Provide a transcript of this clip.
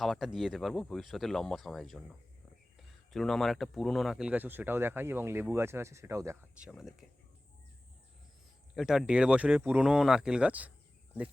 খাবারটা দিয়ে যেতে পারবো ভবিষ্যতে লম্বা সময়ের জন্য। চলুন আমার একটা পুরনো নারকেল গাছও সেটাও দেখাই, এবং লেবু গাছ আছে সেটাও দেখাচ্ছি আপনাদেরকে। এটা 1.5 বছরের পুরনো নারকেল গাছ।